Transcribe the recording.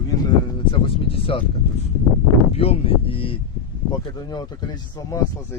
Він це 80-ка, тобто об'ємний, і поки до нього то кількість масла зайде.